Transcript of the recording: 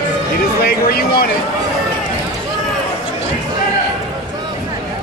Get his leg where you want it.